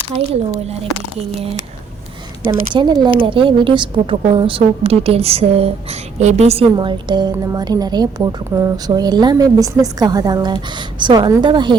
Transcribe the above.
Hi hello, எல்லோரும் எப்படி இருக்கீங்க? நம்ம சேனலில் நிறைய வீடியோஸ் போட்டிருக்கோம். Soap details, ABC malt இந்த மாதிரி நிறைய போட்டிருக்கோம். ஸோ எல்லாமே பிஸ்னஸ்க்காக தாங்க. ஸோ அந்த வகையில்.